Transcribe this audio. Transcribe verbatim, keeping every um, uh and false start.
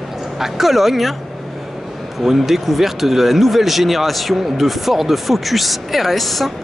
À Cologne pour une découverte de la nouvelle génération de Ford Focus R S.